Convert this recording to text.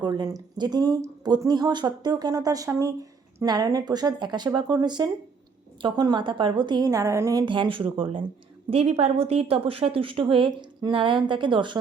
করলেন যে তিনি পত্নী হওয়া সত্ত্বেও কেন তার স্বামী নারায়ণের প্রসাদ একা সেবা করেছেন। তখন মাতা পার্বতী নারায়ণের ধ্যান শুরু করলেন। দেবী পার্বতীর তপস্যায় তুষ্ট হয়ে নারায়ণ তাকে দর্শন।